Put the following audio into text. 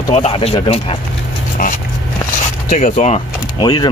多大这个梗菜啊？这个桩我一直。